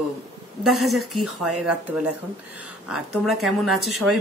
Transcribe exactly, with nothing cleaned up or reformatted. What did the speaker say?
দেখা যাক কি হয় রাত্রেবেলা এখন। আর তোমরা কেমন আছো সবাই?